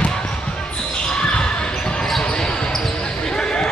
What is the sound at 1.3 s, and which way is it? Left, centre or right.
Basketball bounce, left.